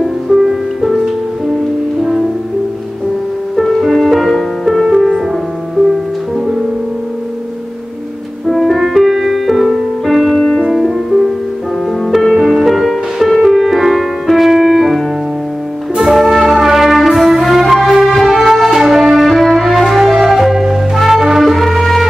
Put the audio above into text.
(no speech)